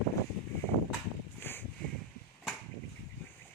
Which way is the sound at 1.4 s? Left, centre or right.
Left.